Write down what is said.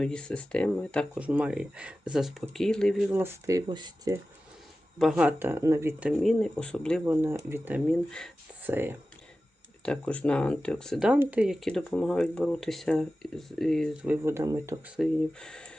Системи, також має заспокійливі властивості, багата на вітаміни, особливо на вітамін С. Також на антиоксиданти, які допомагають боротися з виводами токсинів.